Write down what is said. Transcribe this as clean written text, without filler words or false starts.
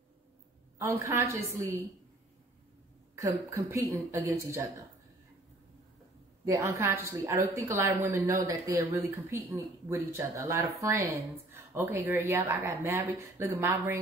Unconsciously competing against each other. They're unconsciously. I don't think a lot of women know that they're really competing with each other. A lot of friends. Okay, girl, yep, I got married. Look at my ring.